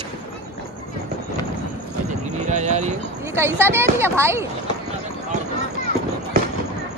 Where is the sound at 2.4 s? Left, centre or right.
Right.